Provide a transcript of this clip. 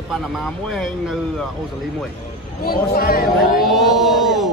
ប៉ាណាម៉ាមួយហើយនៅអូស្ត្រាលីមួយ។ អូស្ត្រាលី។